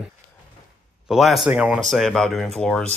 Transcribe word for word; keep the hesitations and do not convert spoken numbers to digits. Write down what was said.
The last thing I wanna say about doing floors.